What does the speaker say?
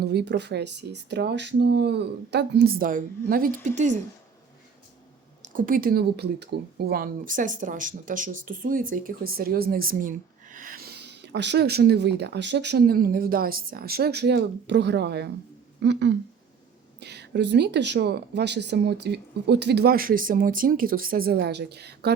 Новій професії, страшно, та не знаю, навіть піти купити нову плитку у ванну. Все страшно, те, що стосується якихось серйозних змін. А що, якщо не вийде? А що, якщо не вдасться? А що, якщо я програю? Розумієте, що от від вашої самооцінки тут все залежить.